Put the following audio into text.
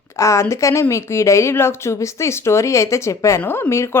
అందుకనే మీకు ఈ డైలీ వ్లాగ్ చూపిస్తూ ఈ స్టోరీ అయితే చెప్పాను. మీరు.